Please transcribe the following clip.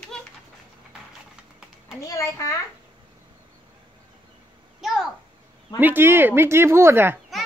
อันนี้อะไรคะ โยก มิกกี้มิกกี้พูดอ่ะ